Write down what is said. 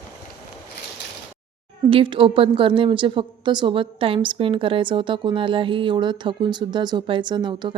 Gift open करणे म्हणजे फक्त सोबत टाईम स्पेंड करायचा होता. कोणालाही एवढं थकूनसुद्धा झोपायचं नव्हतं.